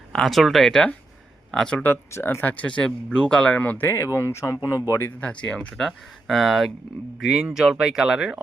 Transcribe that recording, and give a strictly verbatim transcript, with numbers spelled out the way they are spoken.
আঁচলটা এটা, আঁচলটা থাকছে হচ্ছে ব্লু কালারের মধ্যে এবং সম্পূর্ণ বডিতে থাকছে এই অংশটা গ্রিন জলপাই কালারের।